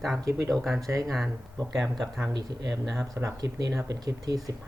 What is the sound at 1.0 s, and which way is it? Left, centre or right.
Speech, centre.